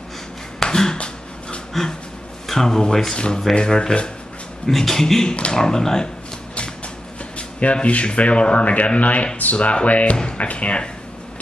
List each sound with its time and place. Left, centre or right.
0.6 s a sound: centre
0.9 s a sound: left
2.4 s a man's voice: centre
4.6 s speech: centre
5.3 s speech: left
5.6 s speech: centre
7.3 s speech: left